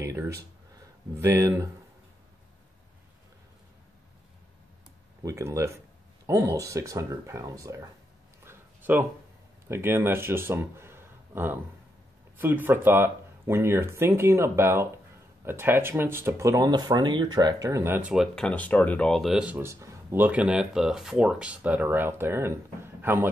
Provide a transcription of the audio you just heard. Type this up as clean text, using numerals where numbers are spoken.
Meters, then we can lift almost 600 pounds there. So again, that's just some food for thought when you're thinking about attachments to put on the front of your tractor. And that's what kind of started all this, was looking at the forks that are out there and how much.